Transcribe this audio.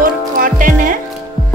Cotton है।